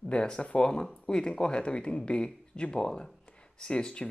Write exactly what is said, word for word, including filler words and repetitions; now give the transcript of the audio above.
Dessa forma, o item correto é o item B de bola. Se este